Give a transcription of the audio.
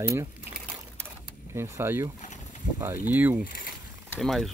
Saindo. Quem saiu? Saiu. Tem mais.